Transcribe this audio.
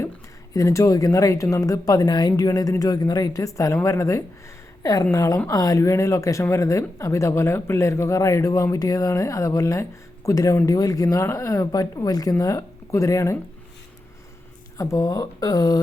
ഇതിന് ചോദിക്കുന്ന റേറ്റ് എന്ന് പറയുന്നത് 10,000 രൂപയാണ് ഇതിന് ചോദിക്കുന്ന റേറ്റ്. സ്ഥലം വരുന്നത് എറണാകുളം ആലുവയാണ് ലൊക്കേഷൻ വരുന്നത്. അപ്പോൾ ഇതേപോലെ പിള്ളേർക്കൊക്കെ റൈഡ് പോകാൻ പറ്റിയതാണ്. അതേപോലെ തന്നെ കുതിരവണ്ടി വലിക്കുന്ന കുതിരയാണ്. അപ്പോൾ.